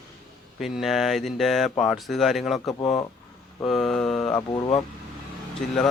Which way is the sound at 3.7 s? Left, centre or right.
Centre.